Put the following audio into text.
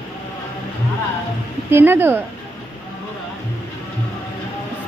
తినదు.